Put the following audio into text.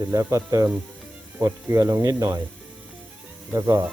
ร็จแล้วก็เติม กดเกลือลงนิดหน่อย แล้วก็